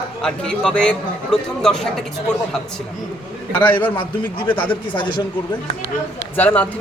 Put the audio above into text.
আর কি। তবে প্রথম 10 একটা কিছু করবো ভাবছিলাম। যারা এবার মাধ্যমিক দিবে তাদের কি সাজেশন করবে? যারা মাধ্যমিক।